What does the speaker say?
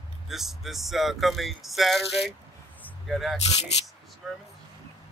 This coming Saturday, we got Akron East in the scrimmage.